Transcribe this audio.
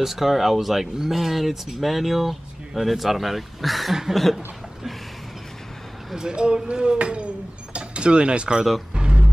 This car, I was like, man, it's manual, and it's automatic. I was like, oh no. It's a really nice car though.